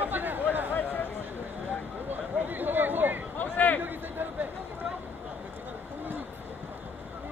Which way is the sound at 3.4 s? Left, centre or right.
Left.